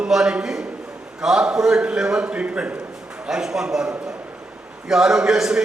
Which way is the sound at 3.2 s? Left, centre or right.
Centre.